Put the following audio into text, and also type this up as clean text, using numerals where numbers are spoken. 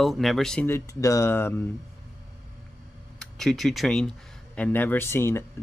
Never seen the Choo Choo Train, and never seen